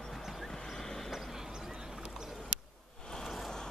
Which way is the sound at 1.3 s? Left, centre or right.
Centre.